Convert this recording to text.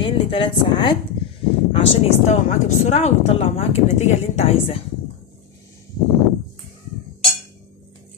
ل3 ساعات عشان يستوى معاكي بسرعة ويطلع معاكي النتيجة اللي انت عايزاها.